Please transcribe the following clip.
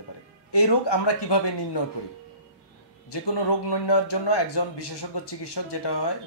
পারে। এই রোগ আমরা কিভাবে নির্ণয় করি? যে কোনো রোগ নির্ণয়ের জন্য একজন বিশেষজ্ঞ চিকিৎসক যেটা হয়,